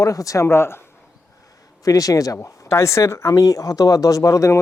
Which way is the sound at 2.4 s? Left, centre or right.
Left.